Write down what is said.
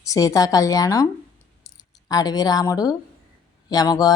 సీతా కళ్యాణం, అడవి రాముడు, యమగోల.